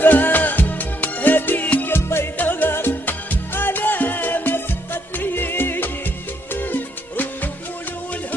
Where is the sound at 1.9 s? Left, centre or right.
Left.